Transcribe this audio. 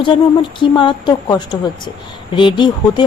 যেন আমার কি মারাত্মক কষ্ট হচ্ছে। রেডি হতে।